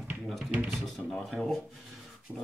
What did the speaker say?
Je nachdem ist das dann nachher auch. Oder